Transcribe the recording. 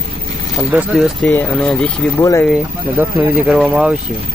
અને 10 દિવસથી અને જેસીબી બોલાવી અને દફન વિધિ કરવામાં આવશે.